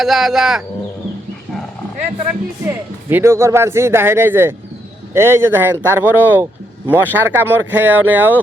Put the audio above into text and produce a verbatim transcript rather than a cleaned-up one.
যা যা, ভিডিও করবানছি, দেখেন এই যে এই যে দেখেন, তারপরেও মশার কামড় খেয়ে নেও।